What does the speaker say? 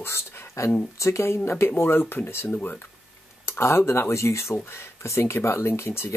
And to gain a bit more openness in the work. I hope that that was useful for thinking about linking together.